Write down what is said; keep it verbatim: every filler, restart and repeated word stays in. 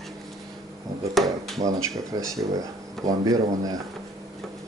Вот такая баночка красивая, пломбированная.